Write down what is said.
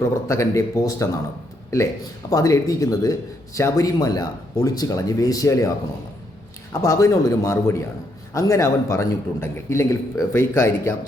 പ്രവർത്തകന്റെ post എന്നാണ് അല്ലേ? അപ്പോൾ അതിലെഴുതിയിരിക്കുന്നത് ശബരിമല പൊളിച്ചു കളഞ്ഞ് വേശ്യാലയമാക്കണമെന്ന്. അപ്പോൾ അവനുള്ളൊരു മറുപടിയാണ്. അങ്ങനെ അവൻ പറഞ്ഞിട്ടുണ്ടെങ്കിൽ, ഇല്ലെങ്കിൽ ഫേക്കായിരിക്കാം.